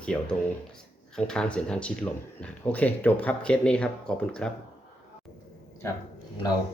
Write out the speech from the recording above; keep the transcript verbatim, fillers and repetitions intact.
เขียวตรง ข้างๆเซ็นทรัลชิดลมนะโอเค จบครับเคสนี้ครับ ขอบคุณครับ ครับเรา